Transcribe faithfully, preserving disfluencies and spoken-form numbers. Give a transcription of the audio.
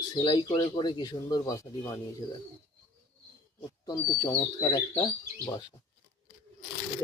সেলাই করে করে কি সুন্দর বাসাটি বানিয়েছে দেখো, অত্যন্ত চমৎকার একটা বাসা।